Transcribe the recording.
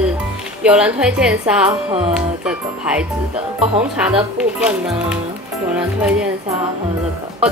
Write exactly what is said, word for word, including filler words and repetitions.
有人推荐是要喝这个牌子的。红茶的部分呢，有人推荐是要喝这个。